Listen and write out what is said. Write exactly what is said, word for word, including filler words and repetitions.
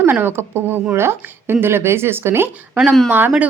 మనం ఒక పువ్వు కూడా ఇందులో వేసేసుకొని మనం మామిడి.